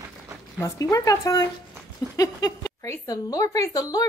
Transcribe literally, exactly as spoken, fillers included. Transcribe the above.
Must be workout time. Praise the Lord, praise the Lord.